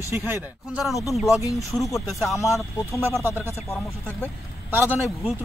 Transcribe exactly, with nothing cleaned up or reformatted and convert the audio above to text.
শিখাই দেয়। এখন যারা নতুন ব্লগিং শুরু করতেছে, আমার প্রথম ব্যাপার তাদের কাছে পরামর্শ থাকবে, তারা যেন এই ভুল।